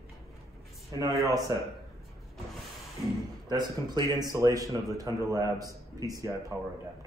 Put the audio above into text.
And now you're all set. That's a complete installation of the Tundra Labs PCI power adapter.